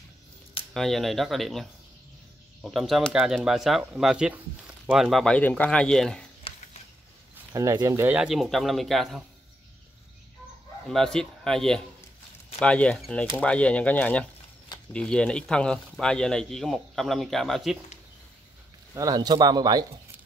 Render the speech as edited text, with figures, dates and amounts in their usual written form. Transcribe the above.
Hai dề này rất là đẹp nha. 160k trên 36 em bao ship. Qua hình 37 thì em có hai dề này. Hình này thì em để giá chỉ 150k thôi. Em bao ship hai dề, 3 dề, hình này cũng 3 dề nha cả nhà nha. Điều dề này ít thân hơn. 3 dề này chỉ có 150k bao ship. Đó là hình số 37.